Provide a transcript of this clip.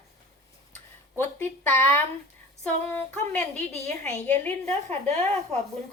กดติดตามส่งคอมเมนต์ดีๆให้ยายลินเด้อค่ะเด้อขอบบุญ